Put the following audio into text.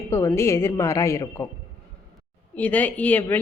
வந்து எதிர்மாறாக இருக்கும். இதை.